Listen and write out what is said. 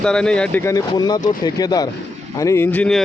या ठिकाणी पुन्हा तो ठेकेदार आणि इंजिनियर.